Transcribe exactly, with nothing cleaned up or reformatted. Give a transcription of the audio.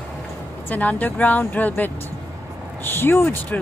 It's an underground drill bit. Huge drill.